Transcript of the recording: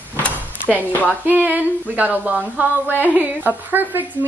Then you walk in, we got a long hallway, a perfect